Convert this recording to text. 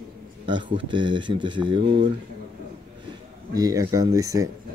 Ajuste de síntesis de Google. Y acá donde dice